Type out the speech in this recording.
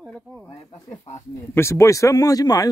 É pra ser fácil mesmo. Mas esse boi seu é manso demais.